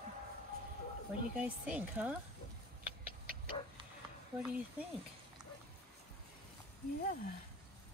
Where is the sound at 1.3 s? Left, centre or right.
Centre.